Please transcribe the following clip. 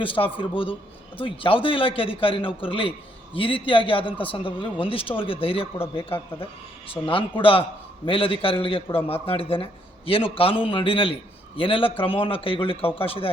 Staff ಇರ್ಬೋದು ಅಥವಾ ಯಾವುದೇ ಇಲಾಖೆ ಅಧಿಕಾರಿ ನೌಕರರಲ್ಲಿ ಈ ರೀತಿಯಾಗಿ ಆದಂಥ ಸಂದರ್ಭದಲ್ಲಿ ಒಂದಿಷ್ಟು ಅವರಿಗೆ ಧೈರ್ಯ ಕೂಡ ಬೇಕಾಗ್ತದೆ. ಸೊ ನಾನು ಕೂಡ ಮೇಲಧಿಕಾರಿಗಳಿಗೆ ಕೂಡ ಮಾತನಾಡಿದ್ದೇನೆ. ಏನು ಕಾನೂನು ನಡಿನಲ್ಲಿ ಏನೆಲ್ಲ ಕ್ರಮವನ್ನು ಕೈಗೊಳ್ಳಲಿಕ್ಕೆ ಅವಕಾಶ ಇದೆ.